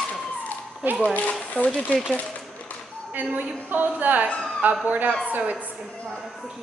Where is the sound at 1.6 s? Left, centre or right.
Left.